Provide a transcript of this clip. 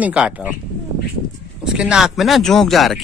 नहीं काट रहा हूँ, उसके नाक में ना जोंक जा रखी।